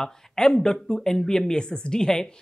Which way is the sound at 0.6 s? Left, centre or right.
Centre.